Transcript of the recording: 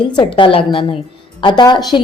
चटका लागणार नाही. आता.